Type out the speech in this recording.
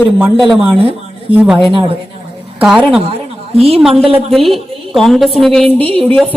ഒരു മണ്ഡലമാണ് ഈ വയനാട്. കാരണം ഈ മണ്ഡലത്തിൽ കോൺഗ്രസിന് വേണ്ടി UDF.